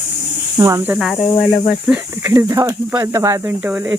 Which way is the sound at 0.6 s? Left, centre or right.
Centre.